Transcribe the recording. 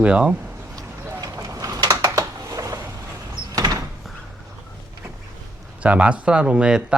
고요. 자, 마스터룸에.